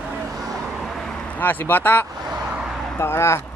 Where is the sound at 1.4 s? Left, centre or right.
Left.